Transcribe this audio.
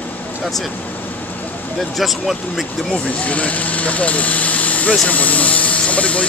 That's it. They just want to make the movies. That's all it is. Very simple. Somebody go.